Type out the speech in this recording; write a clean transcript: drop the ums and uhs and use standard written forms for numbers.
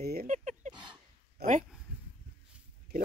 Ele. Oi?